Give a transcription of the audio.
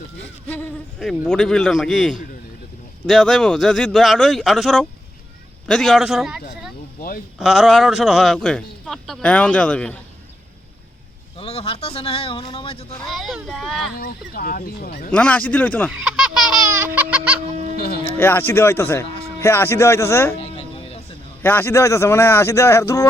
এই body builder নাকি দেয়া যাইব যে জিত ভাই। আড়ো আড়ো সরাও, এদিকে আড়ো সরাও, হ্যাঁ, আরো আরো সরাও। হ্যাঁ, ওকে, হ্যাঁ, এখন দেওয়া যাবে। না না, 80 দিলে হইতো না। এ 80 দেওয়া হইতাছে, হে 80 দেওয়া হইতাছে, হে 80 দেওয়া হইতাছে, মানে 80 দেওয়া। হ্যাঁ, দূর।